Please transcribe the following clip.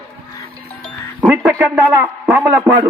Mittakandala Pamulapadu.